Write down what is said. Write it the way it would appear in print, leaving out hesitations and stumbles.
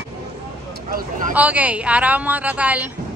Ok, ahora vamos a tratar.